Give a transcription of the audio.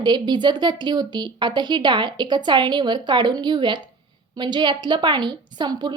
भिजत घातली होती. आता ही डाळ एका चाळणीवर काढून घेऊयात, म्हणजे यातलं पाणी संपूर्ण.